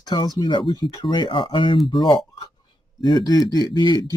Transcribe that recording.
Tells me that we can create our own block. Do